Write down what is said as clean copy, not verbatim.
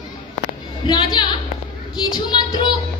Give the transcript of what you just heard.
রাজা কিছুমাত্র।